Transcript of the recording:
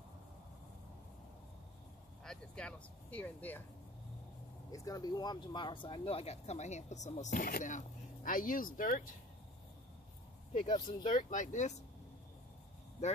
I just got them here and there. It's going to be warm tomorrow, so I know I got to come out here and put some more sticks down. I use dirt. Pick up some dirt like this. Dirt.